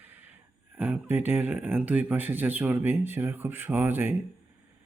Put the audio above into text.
পেটের দুই পাশে যে চর্বি সেটা খুব সহজেই।